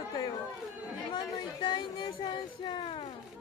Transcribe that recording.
ったよ。今の痛いね、シャンシャン。